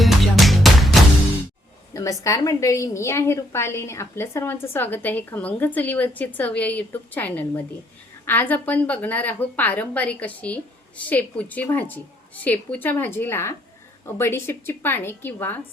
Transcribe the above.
नमस्कार मंडळी, मी आहे रुपाली आणि आपलं सर्वांचं स्वागत आहे खमंग चुलीवरची चव या यूट्यूब चॅनलमध्ये. आज आपण बघणार आहोत पारंपरिक अशी शेपूची भाजी. शेपूच्या भाजीला बडीशेपची पाने किंवा